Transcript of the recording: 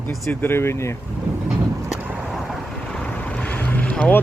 Цій деревині. А от.